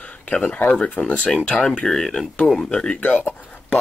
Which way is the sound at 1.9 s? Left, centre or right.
Centre.